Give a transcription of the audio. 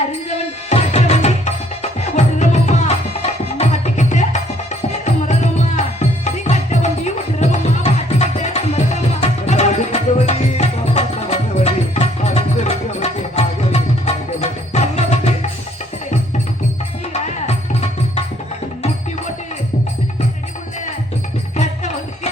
அறிஞ்சவன் கட்ட வண்டி ஓட்டுறமம்மா மாட்டிக்கிட்ட மரமா. நீ கட்ட வண்டி ஓட்டுறமம்மா மாட்டிக்கிட்ட மரமா. வண்டி காப்பாத்த வந்த வண்டி அறிந்தறிஞ்ச வண்டி ஆகவே. நீங்க முட்டி போட்டு ரெடி புள்ள கட்ட வண்டி.